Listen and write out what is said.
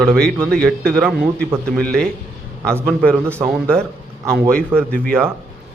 இதோட வெயிட் வந்து 8 gram 110 milli. Husband பேர் வந்து சவுந்தர், அவங்க ஒய்ஃப் பேர் திவ்யா.